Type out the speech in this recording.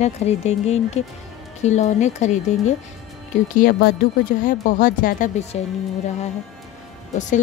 ख़रीदेंगे, इनके खिलौने खरीदेंगे, क्योंकि यह बद्दू को जो है बहुत ज़्यादा बेचैनी हो रहा है। उसे।